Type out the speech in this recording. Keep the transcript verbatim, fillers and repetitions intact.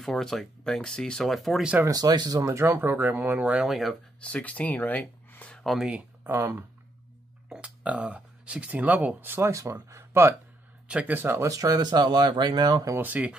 Four, it's like bank C. So like forty-seven slices on the drum program one where I only have sixteen, right? On the um, uh, sixteen level slice one. But check this out. Let's try this out live right now and we'll see.